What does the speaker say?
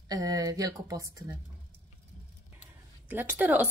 wielkopostny. Dla